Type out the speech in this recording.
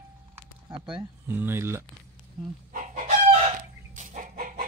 ಅಪ್ಪ. ಇನ್ನೂ ಇಲ್ಲ.